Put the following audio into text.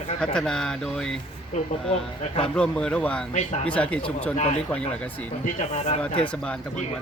พัฒนาโดย ความร่วมมือระหว่างวิสาหกิจชุมชนคนเลี้ยงกวางจังหวัดกาฬสินธุ์แล้วก็เทศบาลตำบลหัว